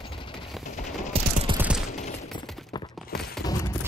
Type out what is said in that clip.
(no speech)